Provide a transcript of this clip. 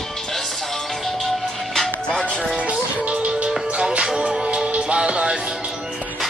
Best time. My dreams come true. My life.